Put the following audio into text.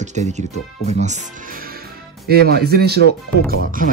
期待できると思います。まあ、いずれにしろ効果はかな